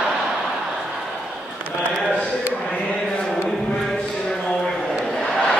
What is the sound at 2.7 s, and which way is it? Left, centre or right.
Chant, left.